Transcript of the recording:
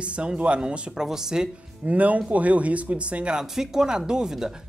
Do anúncio para você não correr o risco de ser enganado. Ficou na dúvida?